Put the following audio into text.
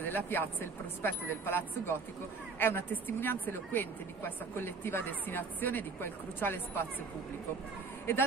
Della piazza, il prospetto del Palazzo Gotico è una testimonianza eloquente di questa collettiva destinazione, di quel cruciale spazio pubblico. E da